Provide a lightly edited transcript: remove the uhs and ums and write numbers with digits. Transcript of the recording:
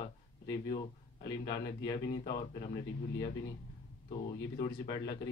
Review Aleem डार ने दिया भी नहीं था और फिर हमने रिव्यू लिया भी नहीं, तो ये भी थोड़ी सी बैड लग रही।